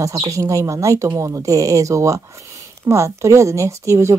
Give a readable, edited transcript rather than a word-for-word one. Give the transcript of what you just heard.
な作品が今ないと思うので、映像は。まあ、とりあえずね、スティーブ・ジョ